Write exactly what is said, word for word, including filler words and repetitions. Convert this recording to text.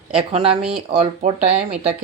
এখন আমি অল্প টাইম এটাকে।